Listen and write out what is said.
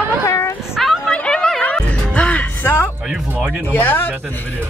My parents. Oh my God. So, are you vlogging? Oh my God, you got that in the video.